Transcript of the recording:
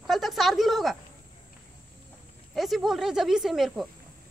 कल तक 4 दिन होगा, ऐसी बोल रहे जब से मेरे को।